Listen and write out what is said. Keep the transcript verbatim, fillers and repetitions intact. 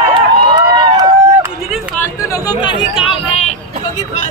ये बिजनेस फालतू लोगों का ही काम है, क्योंकि।